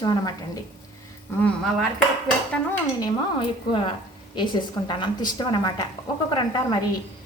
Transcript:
అనమాట అండి. మా వారికి తక్కువ వేస్తాను, నేనేమో ఎక్కువ వేసేసుకుంటాను, అంత ఇష్టం అనమాట. ఒక్కొక్కరు అంటారు మరి.